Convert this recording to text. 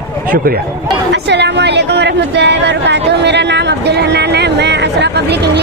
शुक्रिया। अस्सलाम वालेकुम वरहमतुल्लाहि वबरकातुहू। मेरा नाम अब्दुल हन्नान है, मैं असरा पब्लिक इंग्लिश।